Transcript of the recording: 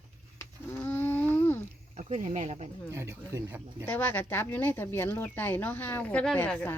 เอาขึ้นให้แม่แล้วบัดนี้ เดี๋ยวขึ้นครับเดี๋ยว แต่ว่าก็จับอยู่ในทะเบียนรถได้เนาะ5683